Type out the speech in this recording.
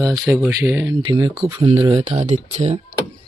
আছে বসে ডিমে খুব সুন্দরভাবে তা দিচ্ছে।